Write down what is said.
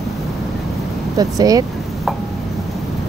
That's it.